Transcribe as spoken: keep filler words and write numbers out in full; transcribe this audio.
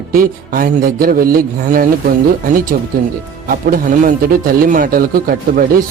ఆయన దగ్గర వెళ్ళి జ్ఞానాన్ని పొందు అని చెబుతుంది. అప్పుడు హనుమంతుడు తల్లి మాటలకు కట్టుబడి.